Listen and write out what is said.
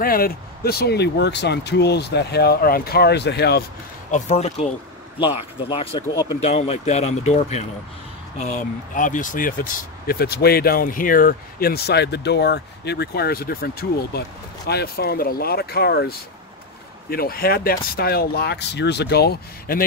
Granted, this only works on tools that have, or on cars that have a vertical lock, the locks that go up and down like that on the door panel. Obviously, if it's way down here inside the door, it requires a different tool. But I have found that a lot of cars, you know, had that style locks years ago, and they